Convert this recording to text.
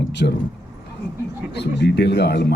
వచ్చారు. సో డీటెయిల్గా వాళ్ళు.